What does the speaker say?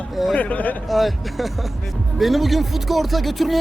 Ay. Beni bugün food court'a götürmeye.